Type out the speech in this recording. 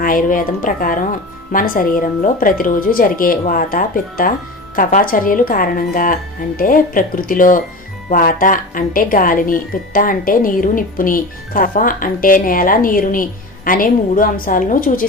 ఆయుర్వేదం ప్రకారం మన శరీరంలో ప్రతిరోజు జరిగే వాత, పిత్త, కఫాచర్యలు కారణంగా, అంటే ప్రకృతిలో వాత అంటే గాలిని, పిత్త అంటే నీరు నిప్పుని, కఫ అంటే నేల నీరుని అనే మూడు అంశాలను సూచిస్తుంది.